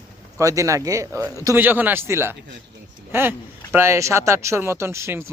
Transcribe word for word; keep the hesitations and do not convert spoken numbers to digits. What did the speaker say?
কয়দিন আগে তুমি যখন আসছিলা, হ্যাঁ, প্রায় সাত আটশোর মতন শ্রিম্প।